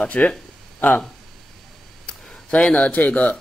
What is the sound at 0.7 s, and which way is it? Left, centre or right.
Speech, left.